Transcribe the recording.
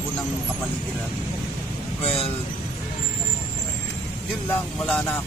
Ng kapaligiran. Well, yun lang, wala na.